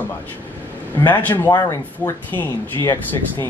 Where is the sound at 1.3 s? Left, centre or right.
Left.